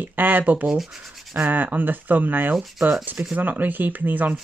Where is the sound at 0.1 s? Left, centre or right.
Right.